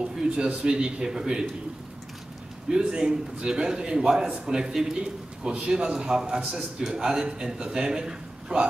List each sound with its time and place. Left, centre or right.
0.5 s a man's voice: right
2.7 s a man's voice: centre